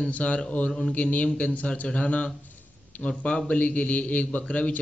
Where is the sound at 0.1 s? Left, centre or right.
Left.